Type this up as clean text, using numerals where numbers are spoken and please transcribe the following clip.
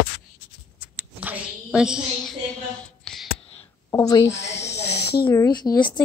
Like over here, here's the